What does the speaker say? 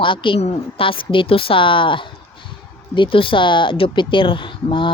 Aking task dito sa Jupiter.